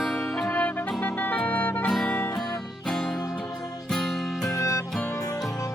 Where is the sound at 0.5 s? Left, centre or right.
Left.